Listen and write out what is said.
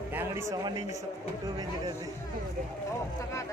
Yangdi soman ni photo benji.